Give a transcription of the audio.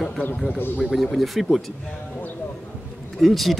kwenye Freeport, nchi.